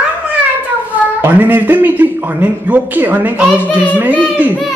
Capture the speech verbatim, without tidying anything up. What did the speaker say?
Annen evde miydi? Annen yok ki. Annen gezmeye gitti.